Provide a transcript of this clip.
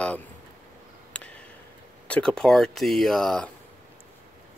Took apart the